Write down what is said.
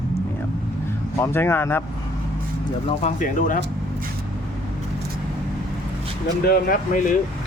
นี่ครับ พร้อมใช้งานนะครับ เดี๋ยวลองฟังเสียงดูนะครับ เดิมๆนะครับไม่รื้อ